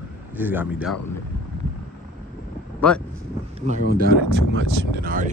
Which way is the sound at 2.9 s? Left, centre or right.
Centre.